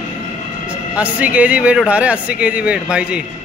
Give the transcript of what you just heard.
80 kg wait उठा रहे हैं, 80 kg wait भाई जी।